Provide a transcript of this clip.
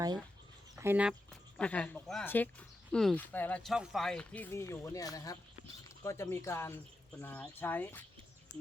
ให้นับนะคะ บอกว่า เช็ค แต่ละช่องไฟที่มีอยู่เนี่ยนะครับ ก็จะมีการใช้